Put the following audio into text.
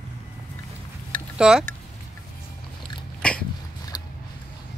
Кто?